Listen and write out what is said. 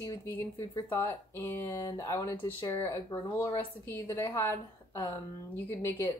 With Vegan Food for Thought, and I wanted to share a granola recipe that I had. You could make it